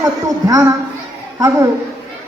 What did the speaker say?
ಮತ್ತು ಧ್ಯಾನ ಹಾಗೂ.